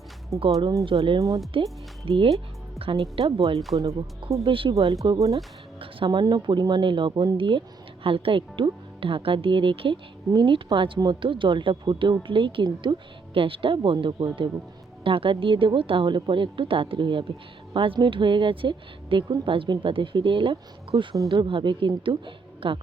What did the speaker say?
গরম জলের মধ্যে দিয়ে খানিকটা বয়েল করে নেবো। খুব বেশি বয়েল করব না, সামান্য পরিমাণে লবণ দিয়ে হালকা একটু ঢাকা দিয়ে রেখে মিনিট 5 মতো জলটা ফুটে উঠলেই কিন্তু গ্যাসটা বন্ধ করে দেবো। ঢাকা দিয়ে দেবো, তাহলে পরে একটু তাড়াতাড়ি হয়ে যাবে। 5 মিনিট হয়ে গেছে, দেখুন 5 মিনিট বাদে ফিরে এলাম। খুব সুন্দরভাবে কিন্তু।